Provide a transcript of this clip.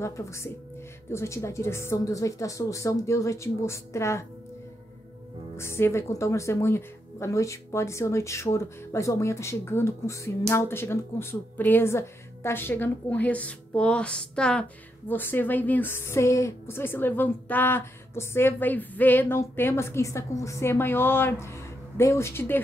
Para você. Deus vai te dar direção, Deus vai te dar solução, Deus vai te mostrar. Você vai contar uma testemunha. A noite pode ser uma noite de choro, mas o amanhã tá chegando com sinal, tá chegando com surpresa, tá chegando com resposta. Você vai vencer, você vai se levantar, você vai ver, não temas, quem está com você é maior. Deus te